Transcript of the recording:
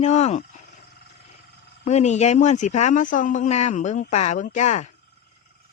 น้อง มื้อนี้ยายม่วนสิพามาซองเบิ่งน้ำเบิ่งป่าเบิ่งจ้า